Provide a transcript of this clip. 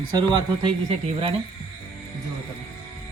શરૂઆત થઈ ગઈ છે ઢેબરાની. જુઓ તમે.